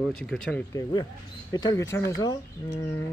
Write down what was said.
지금 교체할 때고요. 메탈 교체하면서.